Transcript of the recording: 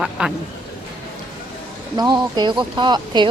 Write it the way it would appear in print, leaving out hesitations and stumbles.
Años. No, que yo